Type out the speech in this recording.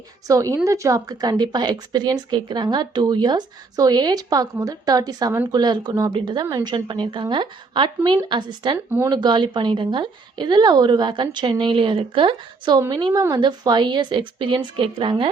So இந்த ஜாப்க்கு கண்டிப்பாக எக்ஸ்பீரியன்ஸ் கேட்குறாங்க, 2 years. So age பார்க்கும்போது 37க்குள்ளே இருக்கணும் அப்படின்றத மென்ஷன் பண்ணியிருக்காங்க. அட்மின் அசிஸ்டன்ட் மூணு காலி பணியிடங்கள். இதில் ஒரு வேக்கன்ட் சென்னையிலேயும் இருக்குது. ஸோ மினிமம் வந்து 5 இயர்ஸ் எக்ஸ்பீரியன்ஸ் கேட்குறாங்க.